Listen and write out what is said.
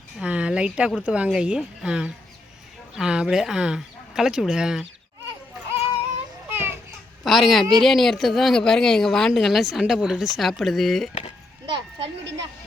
லைட்டாக கொடுத்து வாங்க ஐயே. ஆ ஆ அப்படியே களைச்சி விடு. பாருங்கள், பிரியாணி எடுத்தது தான். அங்கே பாருங்கள், எங்கள் வாண்டுங்கெல்லாம் சண்டை போட்டுட்டு சாப்பிடுது.